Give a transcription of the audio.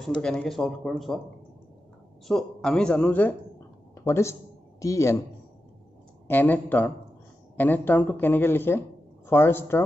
কুৱেশ্যনটো কেনেকৈ ছল্ভ কৰিম চোৱা। চ' আমি জানো যে what is Tn, nth term. Nth টাৰ্মটো কেনেকৈ লিখে? First term.